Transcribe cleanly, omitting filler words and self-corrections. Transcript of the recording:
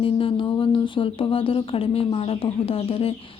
ನಿನ್ನ ನೋವನ್ನು ಸ್ವಲ್ಪವಾದರೂ ಕಡಿಮೆ ಮಾಡಬಹುದಾದರೆ.